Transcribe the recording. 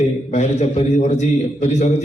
बाहेरच्या परिसराची.